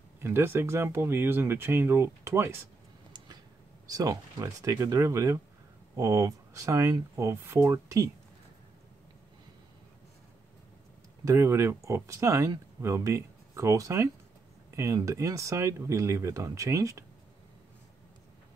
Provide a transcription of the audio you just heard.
In this example, we're using the chain rule twice. So let's take a derivative of sine of 4t. Derivative of sine will be cosine, and the inside we leave it unchanged.